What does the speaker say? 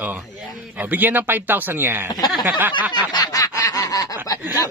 Oh, bigyan ng 5,000 yan.